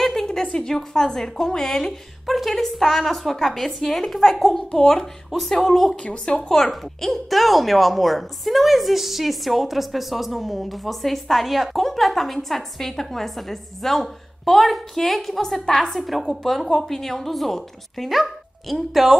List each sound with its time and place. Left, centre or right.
0.0 s a sound: centre
0.6 s a woman's voice: centre
4.2 s a woman's voice: centre
4.7 s a woman's voice: centre
5.9 s a woman's voice: left
7.0 s a woman's voice: centre